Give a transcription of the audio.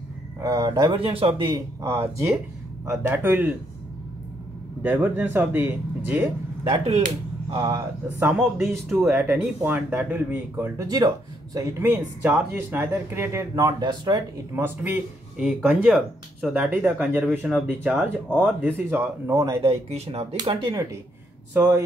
Divergence of the J, that will divergence of the J, that will the sum of these two at any point, that will be equal to 0. So it means charge is neither created nor destroyed, it must be a conserved. So that is the conservation of the charge, or this is known as the equation of the continuity. So